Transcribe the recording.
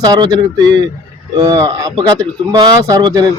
ಸಾರ್ವಜನಿಕ ಅಪಘಾತಗಳು ತುಂಬ ಸಾರ್ವಜನಿಕ.